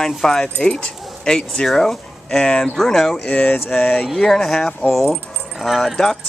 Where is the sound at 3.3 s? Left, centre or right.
Left.